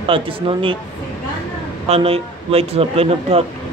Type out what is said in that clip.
I just no need. I know wait to the better park.